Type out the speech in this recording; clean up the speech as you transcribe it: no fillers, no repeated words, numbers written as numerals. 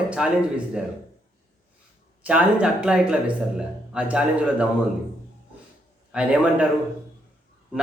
Challenge విసిరారు. Challenge అట్లా ఇట్లా విసరలే, ఆ ఛాలెంజ్లో దమ్ముంది. ఆయన ఏమంటారు?